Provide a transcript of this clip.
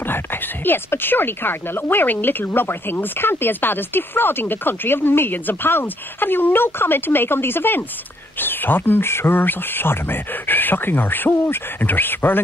I say. Yes, but surely, Cardinal, wearing little rubber things can't be as bad as defrauding the country of millions of pounds. Have you no comment to make on these events? Sodden sewers of sodomy, sucking our souls into swirling.